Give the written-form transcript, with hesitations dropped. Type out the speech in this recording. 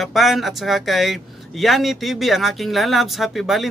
Japan, at saka kay Yani TV, ang aking lalabs. Happy Valentine's.